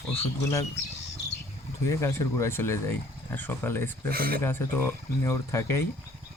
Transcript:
ওষুধগুলা ধুয়ে গাছের গোড়ায় চলে যায়। আর সকালে স্প্রে করলে গাছে তো নেওয়ার থাকেই।